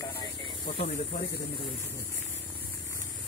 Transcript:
Potongan itu hari kita.